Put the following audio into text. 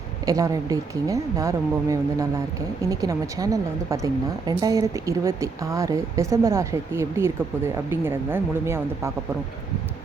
எல்லோரும் எப்படி இருக்கீங்க? நான் ரொம்பவுமே வந்து நல்லா இருக்கேன். இன்றைக்கி நம்ம சேனலில் வந்து பார்த்திங்கன்னா 2026 ரிஷபராசிக்கு எப்படி இருக்க போகுது அப்படிங்கிறத முழுமையாக வந்து பார்க்க போகிறோம்.